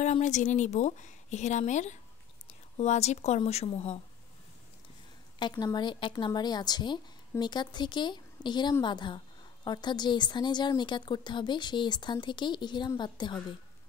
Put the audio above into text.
আমরা জেনে নিব ইহরামের ওয়াজিব কর্মসমূহ। এক নম্বরে আছে মিকাত থেকে ইহরাম বাঁধা, অর্থাৎ যে স্থানে যার মিকাত করতে হবে সেই স্থান থেকেই ইহরাম বাঁধতে হবে।